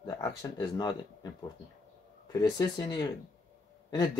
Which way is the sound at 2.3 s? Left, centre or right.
Centre.